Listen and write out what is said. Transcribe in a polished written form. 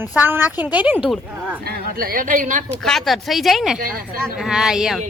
સાણું નાખીને કરી ને ધૂળ. એટલે એડાયું નાખવું. ખાતર થઈ જાય ને. હા, એમ.